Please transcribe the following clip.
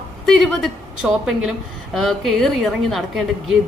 10-20 ഷോപ്പെങ്കിലും കയറി ഇറങ്ങി നടക്കേണ്ട.